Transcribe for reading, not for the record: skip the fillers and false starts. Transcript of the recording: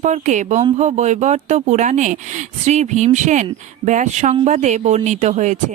সম্পর্কে ব্রহ্মবৈবর্ত পুরাণে শ্রী ভীমসেন ব্যাস সংবাদে বর্ণিত হয়েছে।